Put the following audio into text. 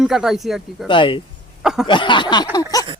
কাটাইছি আর কি। তাই।